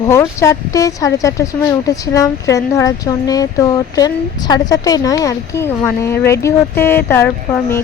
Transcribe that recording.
ভোর 4টে 4:30টার সময় উঠেছিলাম ট্রেন ধরার জন্যে। তো ট্রেন 4:30টায় নয় আর কি, মানে রেডি হতে, তারপর মেয়ে।